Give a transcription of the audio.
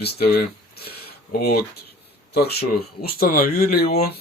ТВ. Вот. Так что установили его.